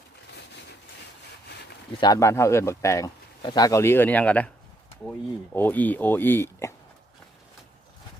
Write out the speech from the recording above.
อีสานบ้านเฮาเอิ้นบักแตงภาษาเกาหลีเอิ้นอิหยังกันนะ โออี โออีโออี